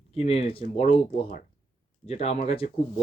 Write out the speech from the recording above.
কিনে এনেছেন, বড় উপহার, যেটা আমার কাছে খুব।